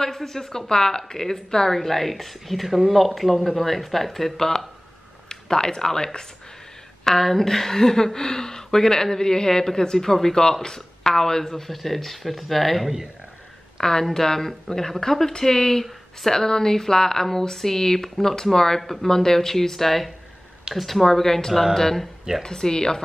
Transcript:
Alex has just got back. It is very late. He took a lot longer than I expected, but that is Alex. And we're going to end the video here because we probably got hours of footage for today. Oh yeah. And we're going to have a cup of tea, settle in our new flat, and we'll see you not tomorrow, but Monday or Tuesday, because tomorrow we're going to London to see our